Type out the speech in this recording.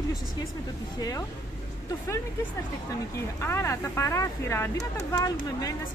Σε σχέση με το τυχαίο, το φέρνει και στην αρχιτεκτονική. Άρα τα παράθυρα, αντί να τα βάλουμε με ένα